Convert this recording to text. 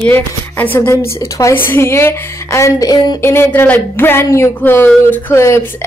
Year, and sometimes twice a year, and in it they're like brand new clothes, clips,